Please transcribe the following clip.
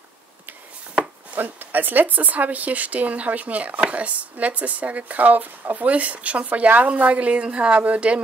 Und als letztes habe ich hier stehen, habe ich mir auch erst letztes Jahr gekauft, obwohl ich es schon vor Jahren mal gelesen habe, Der